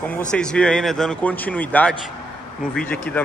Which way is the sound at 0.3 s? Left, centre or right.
Centre.